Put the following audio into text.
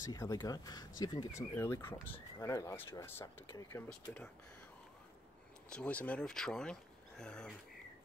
See how they go. See if we can get some early crops. I know last year I sucked at cucumbers, but it's always a matter of trying.